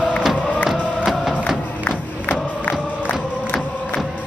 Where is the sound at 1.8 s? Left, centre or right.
Left.